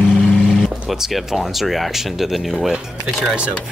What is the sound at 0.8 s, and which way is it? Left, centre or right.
Speech, centre.